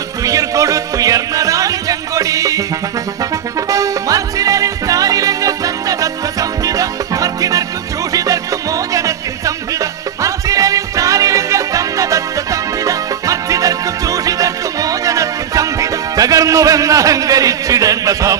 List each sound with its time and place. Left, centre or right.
0.2 s music: right
3.7 s music: right
9.8 s music: right